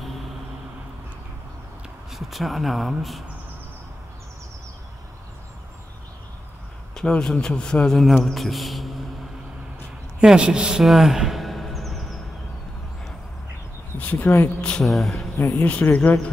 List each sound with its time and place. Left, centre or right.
2.0 s speech: centre
7.0 s a man's voice: centre
10.2 s speech: centre
13.9 s speech: left
14.6 s a man's voice: centre
14.9 s speech: centre
15.6 s speech: left